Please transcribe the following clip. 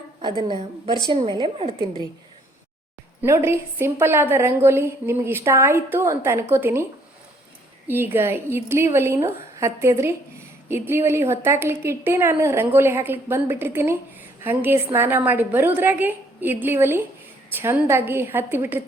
ಅದನ್ನು ಬರ್ಷನ್ ಮೇಲೆ ಮಾಡ್ತೀನಿ ರೀ. ನೋಡ್ರಿ, ಸಿಂಪಲ್ ಆದ ರಂಗೋಲಿ ನಿಮ್ಗೆ ಇಷ್ಟ ಆಯಿತು ಅಂತ ಅನ್ಕೋತೀನಿ. ಈಗ ಇಡ್ಲಿ ಒಲಿನೂ ಹತ್ತಿದ್ರಿ. ಇಡ್ಲಿ ಒಲಿ ಹೊತ್ತಾಕ್ಲಿಕ್ಕೆ ಇಟ್ಟು ನಾನು ರಂಗೋಲಿ ಹಾಕ್ಲಿಕ್ಕೆ ಬಂದುಬಿಟ್ಟಿರ್ತೀನಿ. ಹಾಗೆ ಸ್ನಾನ ಮಾಡಿ ಬರೋದ್ರಾಗೆ ಇಡ್ಲಿ ಒಲಿ ಚೆಂದಾಗಿ ಹತ್ತಿ ಬಿಟ್ಟಿರ್ತೀನಿ.